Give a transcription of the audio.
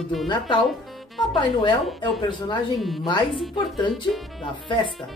Do Natal, Papai Noel é o personagem mais importante da festa.